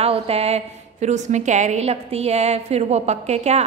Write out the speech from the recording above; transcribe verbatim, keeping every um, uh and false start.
होता है, फिर उसमें कैरी लगती है, फिर वो पक के क्या।